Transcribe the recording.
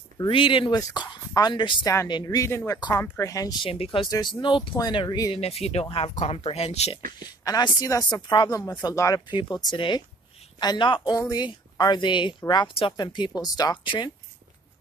Reading with understanding, reading with comprehension, because there's no point in reading if you don't have comprehension. And I see that's a problem with a lot of people today. And not only are they wrapped up in people's doctrine,